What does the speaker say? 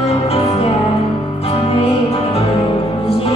Got to make.